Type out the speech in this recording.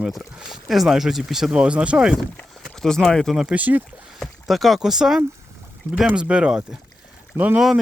Не знаю, що ці 52 означають. Хто знає, то напишіть. Така коса, будемо збирати. Ну, не.